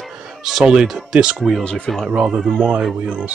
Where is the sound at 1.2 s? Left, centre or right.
Right.